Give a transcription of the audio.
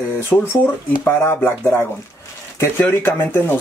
Sulfur y para Black Dragon, que teóricamente nos